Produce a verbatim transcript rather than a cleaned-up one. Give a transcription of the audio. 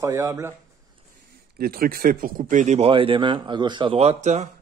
Incroyable. Des trucs faits pour couper des bras et des mains à gauche à droite.